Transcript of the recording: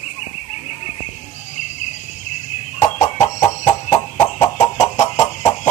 (no speech)